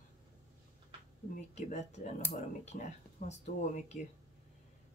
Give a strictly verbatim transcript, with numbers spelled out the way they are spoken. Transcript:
Mycket bättre än att ha dem i knä. Man står mycket.